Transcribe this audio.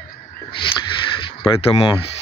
Поэтому.